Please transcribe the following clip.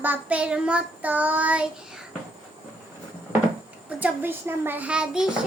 বাপের মতোই। 24 নম্বর হাদিস।